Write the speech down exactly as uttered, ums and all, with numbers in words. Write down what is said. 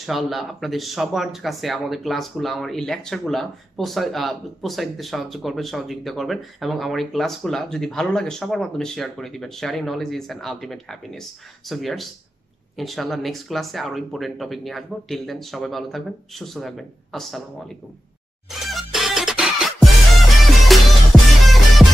ইনশাআল্লাহ আপনাদের সবার কাছে আমাদের ক্লাসগুলো, আমার এই লেকচারগুলো পৌঁছায় পৌঁছায় দিতে সাহায্য করবেন, সহযোগিতা করবেন এবং আমার এই ক্লাসগুলো যদি ভালো লাগে সবার মাধ্যমে শেয়ার করে দিবেন। Sharing knowledge is an ultimate happiness. So viewers, ইনশাআল্লাহ নেক্সট ক্লাসে আরো ইম্পর্টেন্ট টপিক নিয়ে আসবো। টিল then সবাই ভালো থাকবেন, সুস্থ থাকবেন। আসসালামু আলাইকুম।